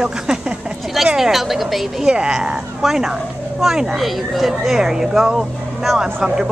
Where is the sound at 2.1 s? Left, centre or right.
Centre.